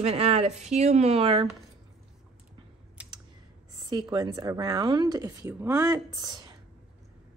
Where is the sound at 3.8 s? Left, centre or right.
Centre.